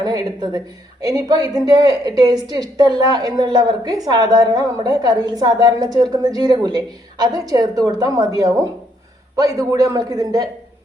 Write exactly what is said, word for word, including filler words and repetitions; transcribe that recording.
എടുത്തത്. ഇനിയിപ്പോൾ ഇതിന്റെ ടേസ്റ്റ് ഇഷ്ടമല്ല എന്നുള്ളവർക്ക് സാധാരണ നമ്മുടെ കറിയിൽ സാധാരണ ചേർക്കുന്ന ജീരകമില്ലേ, അത് ചേർത്ത് കൊടുത്താൽ മതിയാവും. അപ്പോൾ ഇതുകൂടി നമ്മൾക്ക് ഇതിന്റെ